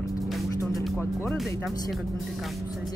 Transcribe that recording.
потому что он далеко от города, и там все как внутри кампуса.